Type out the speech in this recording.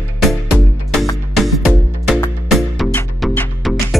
(no speech)